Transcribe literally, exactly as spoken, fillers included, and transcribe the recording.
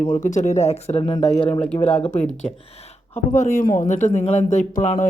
മോൾക്ക് ചെറിയൊരു ആക്സിഡൻറ്റ് ഉണ്ടായി പറയുമ്പോഴേക്ക് ഇവരാകെ പേടിക്കുക. അപ്പോൾ പറയുമോ, എന്നിട്ട് നിങ്ങളെന്താ ഇപ്പോഴാണോ?